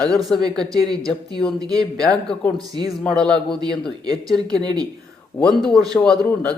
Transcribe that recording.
ನಗರಸಭೆ ಕಚೇರಿ ಜಪ್ತಿಯೊಂದಿಗೆ bank account seize ಮಾಡಲಾಗುವುದು ಎಂದು ಎಚ್ಚರಿಕೆ ನೀಡಿ ಒಂದು ವರ್ಷವಾದರೂ.